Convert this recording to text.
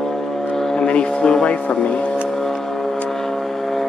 And then he flew away from me.